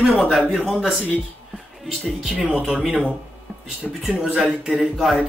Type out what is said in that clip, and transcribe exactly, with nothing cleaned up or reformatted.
Model bir Honda Civic, işte iki bin motor minimum, işte bütün özellikleri gayet.